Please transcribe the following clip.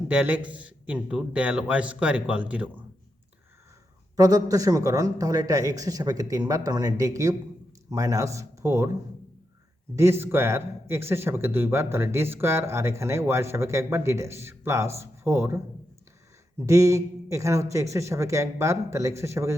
Del x into del y square equal 0। প্রদত্ত সমীকরণ, তাহলে এটা এক্সের সাপেক্ষে তিনবার, তার মানে D cube minus four D square, এক্সের সাপেক্ষে দুইবার, তাহলে ডি স্কোয়ার, আর এখানে ওয়াইয়ের সাপেক্ষে একবার D dash, plus four D, এখানে হচ্ছে এক্সের সাপেক্ষে একবার, তাহলে এক্সের সাপেক্ষে।